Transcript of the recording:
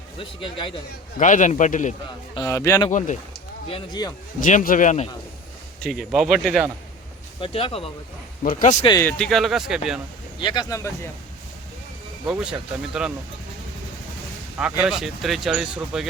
ऋषिकेश गायधनी. गायधनी पाटील आहेत. बियाणं कोणतं आहे? बियाणं जीएम. जीएमचं बियाणं आहे. ठीक आहे, भावपट्टी द्या ना. पट्टी दाखवा बाबा. बरं, कसं काय टिकायला, कसं काय बियाणं? एकच नंबर जीएम. बघू शकता मित्रांनो, 1143 रुपये.